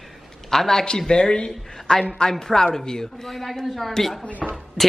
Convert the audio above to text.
I'm actually very, I'm proud of you. I'm going back in the shower and not coming out.